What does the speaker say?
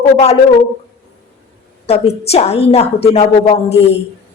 বালক, তবে চাই না হতে নববঙ্গে।